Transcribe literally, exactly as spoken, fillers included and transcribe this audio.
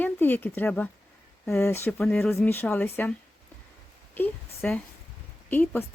Які треба, щоб вони розмішалися. І все. І